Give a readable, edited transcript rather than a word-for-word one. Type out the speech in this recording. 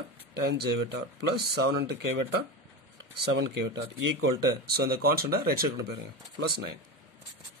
10 j vector plus 7 into k vector 7 k vector equal to, so அந்த கான்ஸ்டன்ட்டை right side கொண்டு போயிருங்க, plus 9.